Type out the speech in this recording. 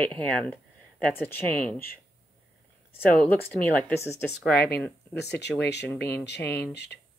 Hand. That's a change. So it looks to me like this is describing the situation being changed.